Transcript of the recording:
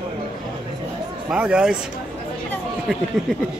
Smile, guys.